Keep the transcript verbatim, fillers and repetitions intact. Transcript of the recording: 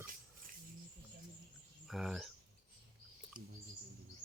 Ah,